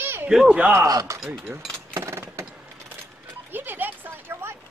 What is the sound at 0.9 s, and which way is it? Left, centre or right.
Speech, right.